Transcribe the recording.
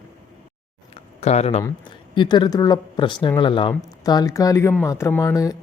കാരണം ഇത്തരത്തിലുള്ള പ്രശ്നങ്ങളെല്ലാം താൽക്കാലികം മാത്രമാണ്.